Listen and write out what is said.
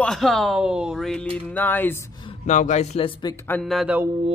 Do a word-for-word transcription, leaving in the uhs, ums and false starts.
Wow, really nice. Now guys, let's pick another.